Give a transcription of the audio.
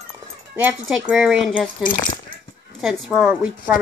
We have to take Riri and Justin since we promised.